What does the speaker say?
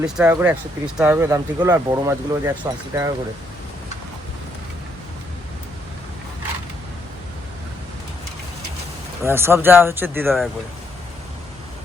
40 টাকা করে, 130 টাকা করে দাম ঠিক হলো। আর বড় মাছগুলো হচ্ছে 180 টাকা করে। হ্যাঁ, সব যা হচ্ছে দিয়ে দাও একবারে।